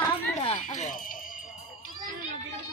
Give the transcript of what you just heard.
আমরা।